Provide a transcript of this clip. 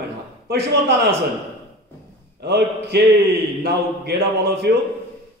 Paschimottanasana. Okay, now get up all of you.